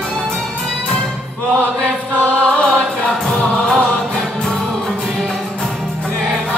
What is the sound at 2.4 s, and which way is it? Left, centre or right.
Music, centre.